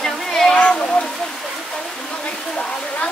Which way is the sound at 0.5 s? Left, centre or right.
Left.